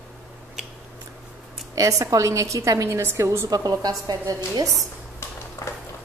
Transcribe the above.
Essa colinha aqui, tá, meninas, que eu uso pra colocar as pedrarias.